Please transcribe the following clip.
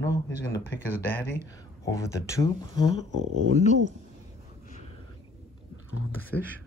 No, he's going to pick his daddy over the tube. Huh? Oh, no. Oh, the fish.